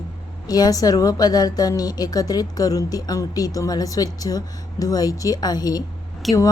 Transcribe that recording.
या सर्व पदार्थांनी एकत्रित करून ती अंगठी तुम्हाला स्वच्छ धुवायची आहे किंवा.